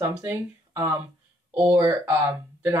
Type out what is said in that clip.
Something, or they're not.